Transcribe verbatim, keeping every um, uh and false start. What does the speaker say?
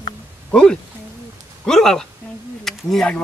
Kure. Kure baba. Ng'iyaki.